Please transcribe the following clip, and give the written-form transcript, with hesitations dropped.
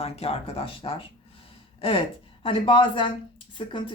Sanki arkadaşlar. Evet, hani bazen sıkıntı.